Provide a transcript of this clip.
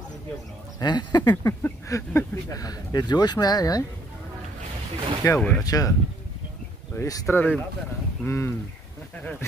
हैं? ये जोश में आए हैं, क्या हुआ? अच्छा, तो इस तरह।